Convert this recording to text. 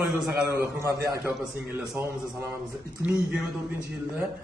Do'stlar, qadrli hurmatli aka, opa, singillar, sog'misiz, salomatmisiz? 2024-yilda.